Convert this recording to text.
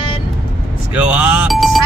Let's go, Hawks.